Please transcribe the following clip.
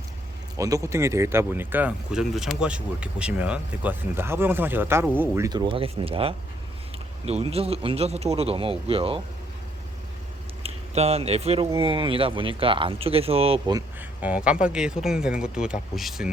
undercoating이 되어 있다 보니까 그 점도 참고하시고 이렇게 보시면 될 것 같습니다. 하부 영상은 제가 따로 올리도록 하겠습니다. 근데 운전석 쪽으로 넘어오고요. 일단 F150이다 보니까 안쪽에서 깜빡이 소동되는 것도 다 보실 수 있는.